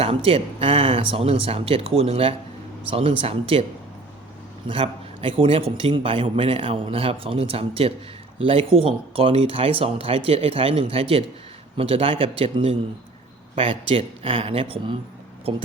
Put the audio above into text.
37 2137 คู่หนึ่งแล้ว2137นะครับไอ้คู่นี้ผมทิ้งไปผมไม่ได้เอานะครับ2137และไอ้คู่ของกรณีท้าย2ท้าย7ไอ้ท้าย1ท้าย7มันจะได้กับ7187อันนี้ผม